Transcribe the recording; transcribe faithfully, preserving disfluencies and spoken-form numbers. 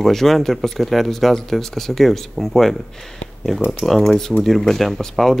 Važiuojant ir paskui atleidus gazą, tai viskas okei, užsipumpuoja, bet jeigu ant laisvų dirba, ten paspaudai.